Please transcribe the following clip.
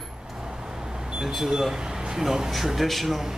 Into the, you know, traditional.